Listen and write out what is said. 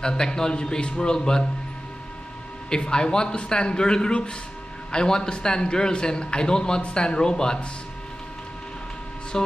A technology-based world, but if I want to stan girl groups, I want to stan girls and I don't want to stan robots. So.